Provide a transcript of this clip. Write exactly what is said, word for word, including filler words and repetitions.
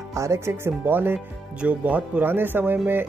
Are x एक symbol है जो बहुत पुराने समय में।